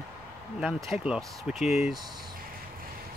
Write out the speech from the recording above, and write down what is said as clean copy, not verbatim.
Lanteglos, which is